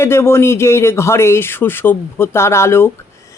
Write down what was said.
দেব নিজের ঘরে সুসভ্যতার আলোক।